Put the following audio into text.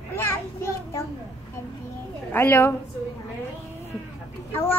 Алло.